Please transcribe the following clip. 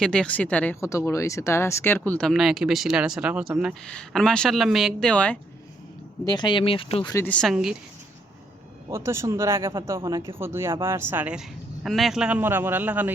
দেখছি তারে কত বড় হয়েছে, তার আজকে আর খুলতাম না, একে বেশি লাড়াছাড়া করতাম না। আর মাশাআল্লাহ মেঘ দেওয়ায় দেখাই আমি একটু উফরি দি সাঙ্গির অত সুন্দর আগা পাতা ওখানে কি সদুই আবার সাড়ের আর না এক লাখান মরা মরার লাখান।